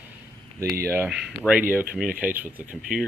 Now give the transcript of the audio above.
The radio communicates with the computer.